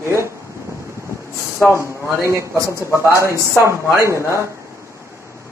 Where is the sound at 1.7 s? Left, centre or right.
Right.